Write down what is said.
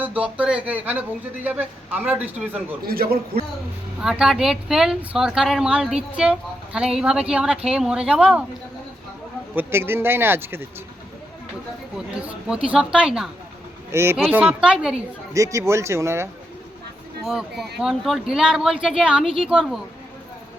দপ্তরে এখানে পৌঁছে দিয়ে যাবে, আমরা ডিস্ট্রিবিউশন করবো। যখন আটা ডেট ফেল, সরকারের মাল দিচ্ছে, তাহলে এইভাবে কি আমরা খেয়ে মরে যাব? প্রত্যেক দিন দেয় না আজকে দিচ্ছে? প্রতি সপ্তাহে না, এই এই প্রথম সপ্তাহে বেরিয়েছে। দিয়ে কি বলছে ওনারা? ও কন্ট্রোল ডিলার বলছে যে আমি কি করব।